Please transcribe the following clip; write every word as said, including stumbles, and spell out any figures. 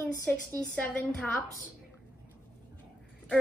sixty-seven Topps.